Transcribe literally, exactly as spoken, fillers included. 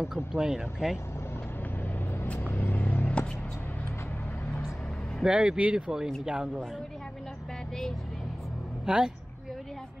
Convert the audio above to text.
Complain, okay? Very beautiful in down the line. We already have enough bad days today. Huh? We already have.